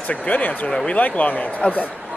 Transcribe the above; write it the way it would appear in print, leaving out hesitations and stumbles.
It's a good answer, though. We like long answers. Oh, good.